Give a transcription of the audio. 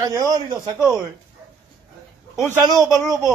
Cañadón y lo sacó. Un saludo para el grupo.